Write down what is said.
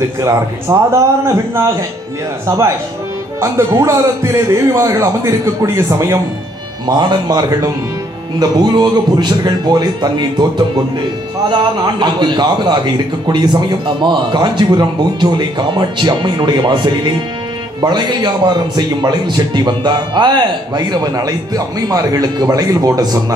இருக்கிறார்கள். சாதாரண பெண்ணாக. சபாஷ். அந்த கூடாரத்திலே தேவிமார்கள் அமர்ந்திருக்கக்கூடிய சமயம் மாடன்மார்களும் இந்த பூலோக புருஷர்கள் போலே தன்னை தோற்றம் கொண்டு சாதாரண ஆண்கள் அங்கு காவலாக இருக்கக்கூடிய சமயம் காஞ்சிபுரம் பூஞ்சோலை காமாட்சி அம்மையினுடைய வாசலிலே வளையல் வியாபாரம் செய்யும் வளையல் செட்டி வந்தார். வைரவன் அழைத்து அம்மைமார்களுக்கு வளையல் போட சொன்னார்.